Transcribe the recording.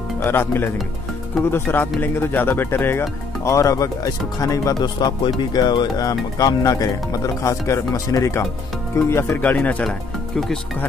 रात में लेंगे, क्योंकि दोस्तों रात में लेंगे तो ज़्यादा बेटर रहेगा। और अब इसको खाने के बाद दोस्तों आप कोई भी काम ना करें, मतलब खासकर मशीनरी काम, क्यों या फिर गाड़ी ना चलाएं, क्योंकि इसको खाने।